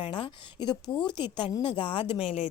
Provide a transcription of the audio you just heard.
ಇದು ಪೂರ್ತಿ ತಣ್ಣಗಾದ ಮೇಲೆ.